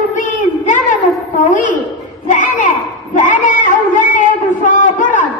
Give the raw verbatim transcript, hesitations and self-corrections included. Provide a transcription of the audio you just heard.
به الزمن الطويل، فأنا فأنا أجاهد صابرا.